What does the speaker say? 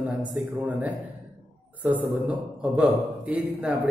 આંશિક ઋણ અને સહસંબંધનો અભાવ. એ રીતના આપણે.